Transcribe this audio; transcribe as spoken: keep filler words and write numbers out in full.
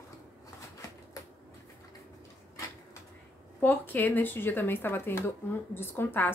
Porque neste dia também estava tendo um descontaço.